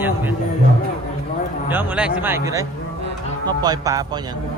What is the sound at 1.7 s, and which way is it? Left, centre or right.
Speech, centre.